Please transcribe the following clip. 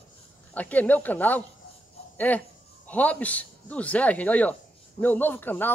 Aqui é meu canal, é Hobbies do Zé, gente. Aí, ó, meu novo canal.